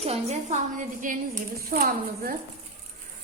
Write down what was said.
Önce tahmin edeceğiniz gibi soğanımızı